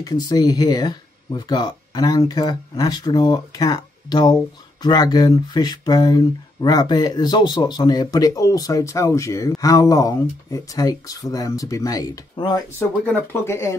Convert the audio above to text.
You can see here we've got an anchor, an astronaut, cat, doll, dragon, fishbone, rabbit. There's all sorts on here, but it also tells you how long it takes for them to be made. Right, so we're going to plug it in.